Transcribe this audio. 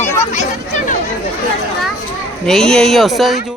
నెయ్యి ఎయ్యి వస్తుంది.